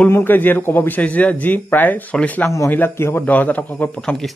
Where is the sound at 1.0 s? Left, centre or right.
Left.